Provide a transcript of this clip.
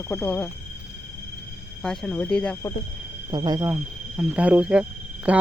ખોટું હવે ભાષણ વધી જાય ખોટું. તો ભાઈ, તો અંધારું છે.